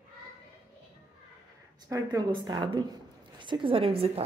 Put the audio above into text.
Espero que tenham gostado. Se quiserem visitar.